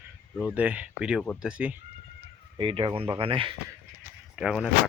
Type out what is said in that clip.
রোদে ভিডিও করতেছি এই ড্রাগন বাগানে। ড্রাগনের।